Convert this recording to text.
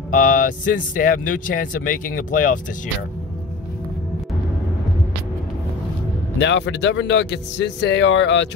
since they have no chance of making the playoffs this year. Now for the Denver Nuggets, since they are